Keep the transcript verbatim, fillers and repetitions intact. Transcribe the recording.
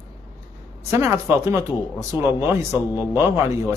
سمعت فاطمة رسول الله صلى الله عليه وسلم.